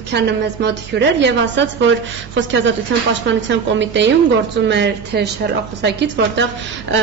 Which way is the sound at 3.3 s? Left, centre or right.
Right.